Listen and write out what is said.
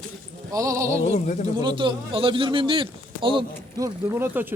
Al al al. Al oğlum, ne demek Limonata alabilir miyim değil. Alın. Dur limonata açın.